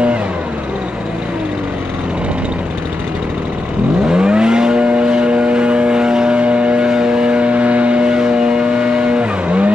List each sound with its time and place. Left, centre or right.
4.1 s vehicle: right
6.4 s vehicle: right
6.9 s vehicle: right
7.3 s vehicle: right
8.1 s vehicle: right